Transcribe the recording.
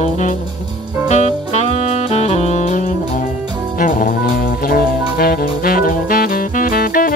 (no speech)